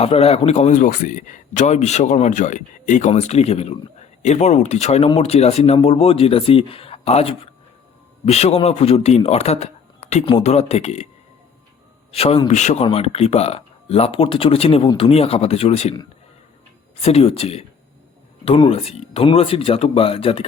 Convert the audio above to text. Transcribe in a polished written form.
আপনারা এখনই কমেন্টস বক্সে জয় বিশ্বকর্মার জয় এই কমেন্টসটি লিখে ফেলুন। এর পরবর্তী 6 নম্বর যে রাশির নাম বলবো, যে রাশি আজ বিশ্বকর্মা পুজোর দিন অর্থাৎ ঠিক মধ্যরাত থেকে স্বয়ং বিশ্বকর্মার কৃপা লাভ করতে চলেছেন এবং দুনিয়া কাঁপাতে চলেছেন, সেটি হচ্ছে ধনুরাশি। ধনুরাশির জাতক বা জাতিকা।